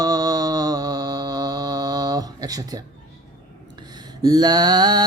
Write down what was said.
একসাথে লা।